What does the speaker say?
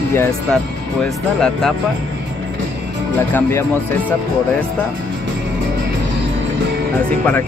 Ya está puesta la tapa. La cambiamos esta por esta. Así para